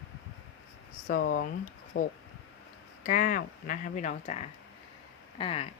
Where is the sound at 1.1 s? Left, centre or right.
Left.